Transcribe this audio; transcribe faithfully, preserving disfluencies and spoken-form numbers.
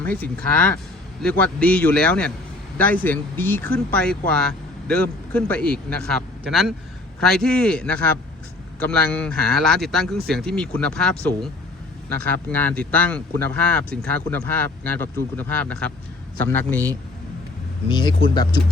ให้สินค้าเรียกว่าดีอยู่แล้วเนี่ยได้เสียงดีขึ้นไปกว่าเดิมขึ้นไปอีกนะครับ ฉะนั้นใครที่นะครับ กำลังหาร้านติดตั้งเครื่องเสียงที่มีคุณภาพสูง นะครับ งานติดตั้งคุณภาพ สินค้าคุณภาพ งานปรับจูนคุณภาพนะครับสำนักนี้ มีให้คุณแบบจุ